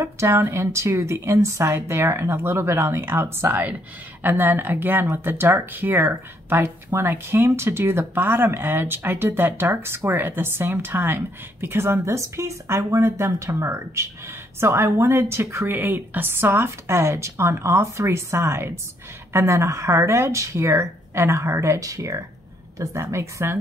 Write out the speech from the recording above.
Down into the inside there and a little bit on the outside. And then again with the dark here, when I came to do the bottom edge, I did that dark square at the same time because on this piece, I wanted them to merge. So I wanted to create a soft edge on all three sides and then a hard edge here and a hard edge here. Does that make sense?